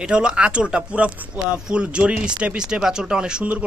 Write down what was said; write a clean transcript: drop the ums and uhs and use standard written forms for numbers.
এটা হলো আঁচলটা, পুরো ফুল জরির স্টেপ স্টেপ আঁচলটা অনেক সুন্দর।